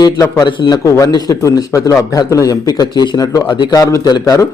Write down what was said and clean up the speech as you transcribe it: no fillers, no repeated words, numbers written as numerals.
పరిశీలనకు 1:2 నిష్పత్తిలో అభ్యర్థులను ఎంపిక చేసినట్లు అధికారులు తెలిపారు.